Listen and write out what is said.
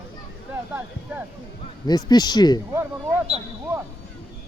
Все, дальше, все. Не спіши. Егор, ворота, Егор.